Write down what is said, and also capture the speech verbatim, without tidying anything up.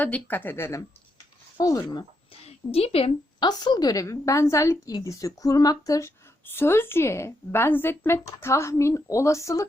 Dikkat edelim. Olur mu? Gibi asıl görevi benzerlik ilgisi kurmaktır. Sözcüğe benzetme, tahmin, olasılık.